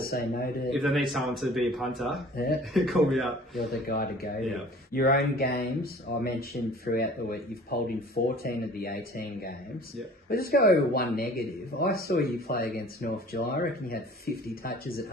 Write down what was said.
Say no to. If they need someone to be a punter, call me up. You're the guy to go to. Yeah. Your own games, I mentioned throughout the week, you've polled in 14 of the 18 games. Yeah. We'll just go over one negative. I saw you play against North Geelong. I reckon you had 50 touches at